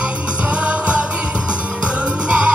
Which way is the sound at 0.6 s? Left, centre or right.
Right.